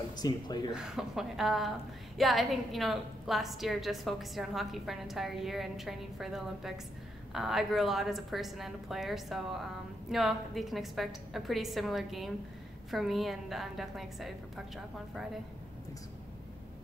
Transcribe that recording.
Seeing you play here. Oh boy. Yeah, I think, last year just focusing on hockey for an entire year and training for the Olympics, I grew a lot as a person and a player. So, they can expect a pretty similar game from me, and I'm definitely excited for puck drop on Friday. Thanks.